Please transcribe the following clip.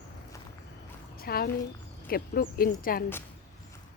เช้านี้เก็บลูกอินจันทร์